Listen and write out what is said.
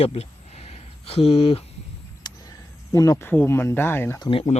ยบเลย คือ อุณหภูมิมันได้นะตรงนี้อุณห